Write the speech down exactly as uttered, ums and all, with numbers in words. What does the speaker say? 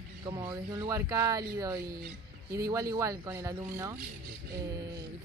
Como desde un lugar cálido y, y de igual a igual con el alumno. Eh, y